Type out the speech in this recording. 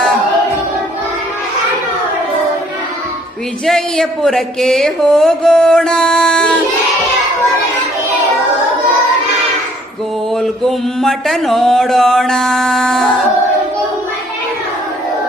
ವಿಜಯಪುರಕ್ಕೆ ಹೋಗೋಣ. ಗೋಲ್ ಗುಮ್ಮಟ ನೋಡೋಣ.